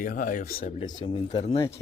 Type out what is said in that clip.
Лягає все, блядь, в цьому інтернеті.